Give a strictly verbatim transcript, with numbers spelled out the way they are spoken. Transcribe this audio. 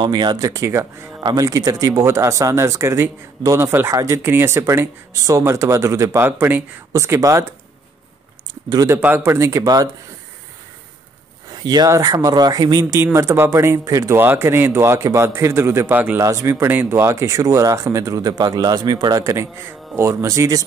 में याद रखिएगा। अमल की तरतीब बहुत आसान अर्ज़ कर दी। दो नफल हाजत की नीयत से पढ़ें, सौ मरतबा दरूद पाक पढ़ें। उसके बाद दरूद पाक पढ़ने के बाद या अरहमर राहिमीन तीन मरतबा पढ़ें, फिर दुआ करें। दुआ के बाद फिर दरूद पाक लाजमी पढ़ें। दुआ के शुरू और आखिर में दरूद पाक लाजमी पढ़ा करें। और मज़ीद इस।